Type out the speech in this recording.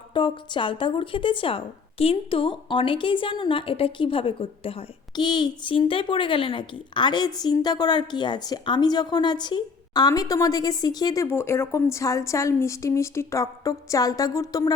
টক চালতা গুড় খেতে চাও? কিন্তু অনেকেই জানো না এটা কিভাবে করতে হয়। কি চিন্তায় পড়ে গেলে নাকি? আরে চিন্তা করার কি আছে, আমি যখন আছি। আমি তোমাদেরকে শিখিয়ে দেবো এরকম ঝাল ঝাল মিষ্টি মিষ্টি টক টক চালতা গুড় তোমরা।